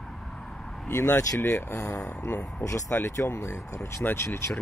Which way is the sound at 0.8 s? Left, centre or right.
Left.